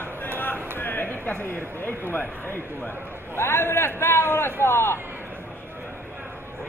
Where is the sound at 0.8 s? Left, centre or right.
Left.